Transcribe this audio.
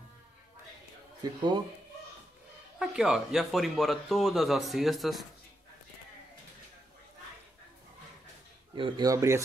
Ficou? Aqui, ó, já foram embora todas as cestas. Eu abri essa.